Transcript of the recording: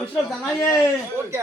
Bisrok janai ye.